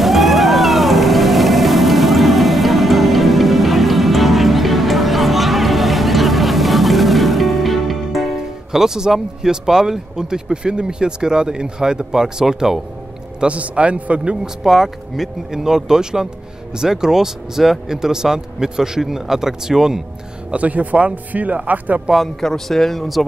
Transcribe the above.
Hallo zusammen, hier ist Pavel und ich befinde mich jetzt gerade in Heidepark Soltau. Das ist ein Vergnügungspark mitten in Norddeutschland, sehr groß, sehr interessant mit verschiedenen Attraktionen. Also hier fahren viele Achterbahnen, Karussellen und so.